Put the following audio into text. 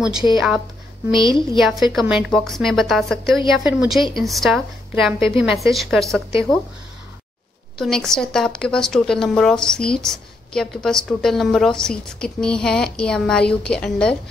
मुझे आप मेल या फिर कमेंट बॉक्स में बता सकते हो या फिर मुझे इंस्टाग्राम पे भी मैसेज कर सकते हो। तो नेक्स्ट रहता है आपके पास total number of seats, कि आपके पास total number of seats कितनी है AMRU के अंडर।